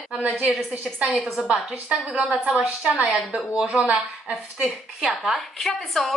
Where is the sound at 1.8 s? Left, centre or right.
Right.